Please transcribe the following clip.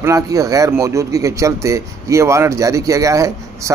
की गैर मौजूदगी के चलते ये वारंट जारी किया गया है।